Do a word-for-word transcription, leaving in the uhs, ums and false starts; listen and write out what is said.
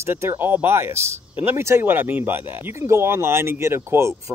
That they're all biased. And let me tell you what I mean by that. You can go online and get a quote from